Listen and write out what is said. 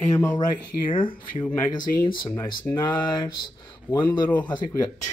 Ammo right here, a few magazines, some nice knives, one little, I think we got